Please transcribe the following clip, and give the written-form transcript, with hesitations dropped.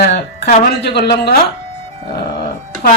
கவனிச்சு கொள்ளுங்க.